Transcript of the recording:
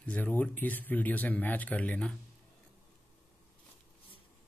ज़रूर इस वीडियो से मैच कर लेना।